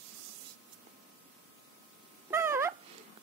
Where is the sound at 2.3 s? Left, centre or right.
Centre.